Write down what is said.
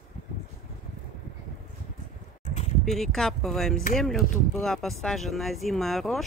Перекапываем землю. Тут была посажена озимая рожь.